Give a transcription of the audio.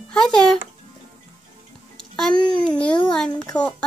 Hi there. I'm new. I'm